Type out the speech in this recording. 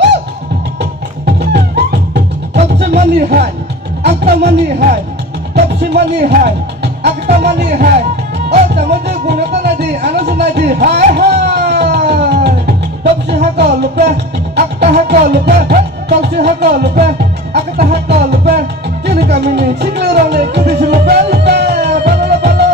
Topsi mani hai, akta mani hai, topsi mani hai, akta mani hai. O chamajwk buino ta naidi, ano se naidi, hai hai. Topsi hako lupe, akta hako lupe, topsi hako lupe, akta hako lupe. Chini kamini sikli rokni kwtwi se lupe lupe, balo balo.